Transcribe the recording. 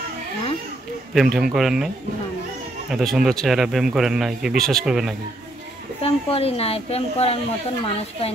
হ্যাঁ। প্রেম টেম করেন নাই? না না। এত সুন্দর চেহারা, প্রেম করেন নাই, কি বিশ্বাস করবে নাকি? প্রেম করি নাই, প্রেম করার মতন মানুষ পাই।